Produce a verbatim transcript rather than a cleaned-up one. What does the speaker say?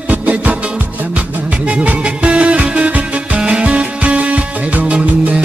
왜 자꾸 잡나요? 외로운 내.